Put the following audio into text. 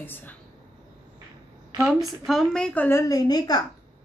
ऐसा थंब में कलर लेने का।